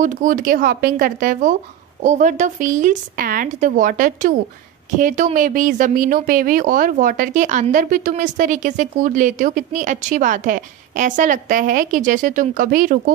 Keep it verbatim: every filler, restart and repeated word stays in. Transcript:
कूद कूद के हॉपिंग करता है वो। Over the fields and the water too, खेतों में भी, ज़मीनों पे भी और वाटर के अंदर भी तुम इस तरीके से कूद लेते हो, कितनी अच्छी बात है। ऐसा लगता है कि जैसे तुम कभी रुको।